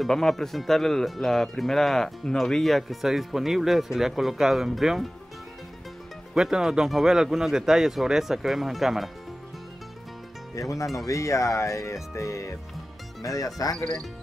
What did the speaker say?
Vamos a presentarle la primera novilla que está disponible, se le ha colocado embrión. Cuéntanos, don Jovel, algunos detalles sobre esta que vemos en cámara. Es una novilla media sangre.